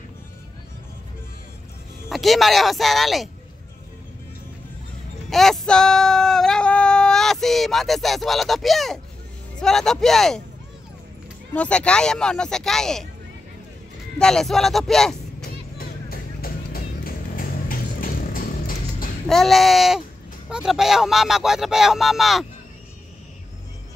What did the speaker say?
Aquí, María José, dale. Eso, bravo. Así, móntese, suba los dos pies. Suba los dos pies. No se calle, amor, no se calle. Dale, suba los dos pies. Dale. Cuatro pellas, mamá, cuatro pellas, mamá.